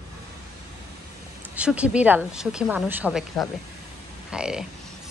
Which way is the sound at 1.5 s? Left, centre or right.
Centre.